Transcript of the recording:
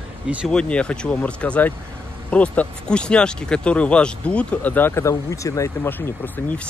И сегодня я хочу вам рассказать просто вкусняшки, которые вас ждут, да, когда вы будете на этой машине. Просто не все.